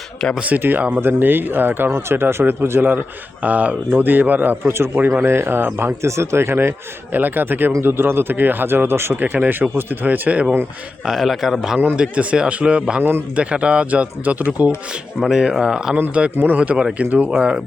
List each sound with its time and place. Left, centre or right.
0.3 s speech: right
3.4 s speech: right
9.2 s speech: right
11.0 s speech: centre
11.9 s speech: centre
13.0 s speech: right
13.3 s speech: centre
15.2 s speech: centre
16.3 s speech: right
16.7 s speech: centre